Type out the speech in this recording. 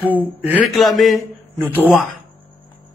Pour réclamer nos droits.